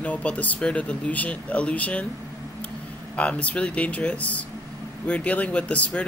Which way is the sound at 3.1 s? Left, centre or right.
Centre.